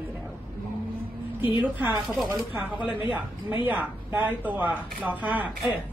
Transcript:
อยู่แล้ว ทีนี้ลูกค้าเขาบอกว่าลูกค้าเขาก็เลยไม่อยากได้ตัวรอค่าเอ้ย